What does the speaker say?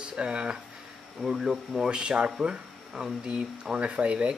Would look more sharper on the Honor 5X.